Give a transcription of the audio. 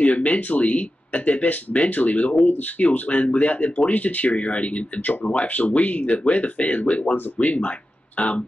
Mentally, at their best mentally, with all the skills and without their bodies deteriorating and dropping away. So we're the fans, we're the ones that win, mate.